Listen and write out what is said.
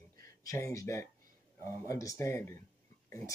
Change that understanding.